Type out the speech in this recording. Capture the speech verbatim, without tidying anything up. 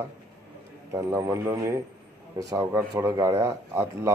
त्यांना म्हणलो मी की सावकार, थोडं गाड्या आत लाव.